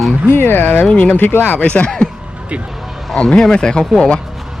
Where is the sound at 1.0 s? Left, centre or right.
Left.